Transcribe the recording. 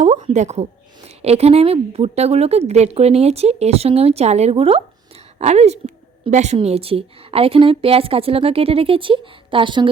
দেখো, এখানে আমি ভুট্টাগুলোকে গ্রেট করে নিয়েছি। এর সঙ্গে আমি চালের গুঁড়ো আর বেসন নিয়েছি। আর এখানে আমি পেঁয়াজ কাঁচা লঙ্কা কেটে রেখেছি, তার সঙ্গে।